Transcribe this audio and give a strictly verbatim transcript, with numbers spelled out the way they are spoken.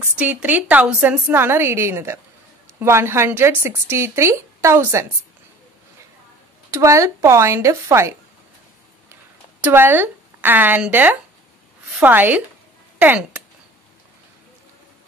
Sixty three thousands എന്നാണ് read ചെയ്യുന്നത്. One hundred sixty three thousands. Twelve point five, twelve and five tenth.